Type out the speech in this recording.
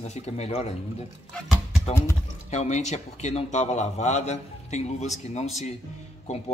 Fica melhor ainda. Então, realmente é porque não estava lavada. Tem luvas que não se comportam.